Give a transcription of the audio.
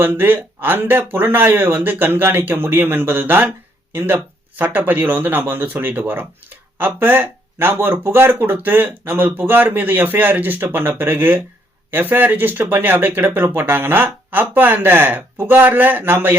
வந்து அந்த புலனாய்வை வந்து கண்காணிக்க முடியும் என்பதுதான் இந்த சட்டப்பதிவில் வந்து நம்ம வந்து சொல்லிட்டு வரோம். அப்போ நாம் ஒரு புகார் கொடுத்து நமது புகார் மீது எஃப்ஐஆர் ரிஜிஸ்டர் பண்ண பிறகு எஃப்ஐஆர் ரிஜிஸ்டர் பண்ணி அப்படியே கிடப்பில் போட்டாங்கன்னா அப்போ அந்த புகாரில் நம்ம